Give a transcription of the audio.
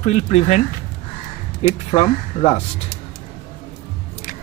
Will prevent it from rust.